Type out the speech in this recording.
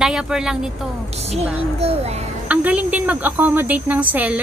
Diaper lang nito, diba? Ang galing din mag-accommodate ng seller.